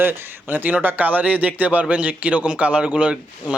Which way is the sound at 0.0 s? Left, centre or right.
Right.